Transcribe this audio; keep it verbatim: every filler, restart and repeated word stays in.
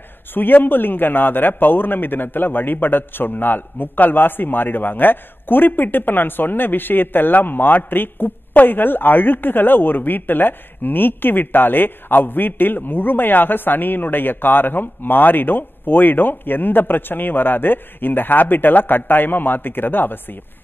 சுயம்புலிங்கநாதரை பௌர்ணமி தினத்துல வழிபட சொன்னால் முக்கால்வாசி மாறிடுவாங்க. குறிப்பிட்டு இப்ப நான் சொன்ன விஷயத்தெல்லாம் மாற்றி குப்பைகள் அழுக்குகளை ஒரு வீட்டுல நீக்கிவிட்டாலே அவ்வீட்டில் முழுமையாக சனியினுடைய காரகம் மாறிடும், போயிடும், எந்த பிரச்சனையும் வராது. இந்த ஹேபிட்டெல்லாம் கட்டாயமா மாத்திக்கிறது அவசியம்.